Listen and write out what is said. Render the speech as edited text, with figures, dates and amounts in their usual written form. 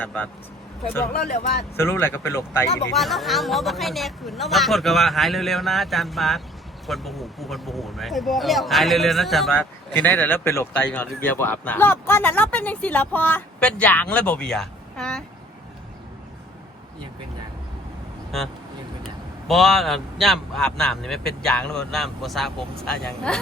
ารย์บัตร ข่อยบอกเราแล้วว่า สรุปอะไรก็เป็นโรคไต เราบอกว่าเราหาหมอบอกให้แน่ขืนแล้วว่า แล้วคนก็ว่าหายเร็วๆนะอาจารย์บาสคนบ่หูผู้คนบ่หูไหม ข่อยบอกแล้ว หายเร็วๆนะอาจารย์บาสที่ไหนแต่แล้วเป็นโรคไตก่อนเบียร์บ่อาบน้ำ รอบก่อนน่ะเราเป็นจังซี่ละพอ เป็นยางเลยบ่เบียร์ ฮะ ยังเป็นอย่าง ฮะ ยังเป็นอย่าง บ่ย่ามอาบน้ำนี่ไม่เป็นยางแล้วบ่น้ำบ่สระผมสระหยัง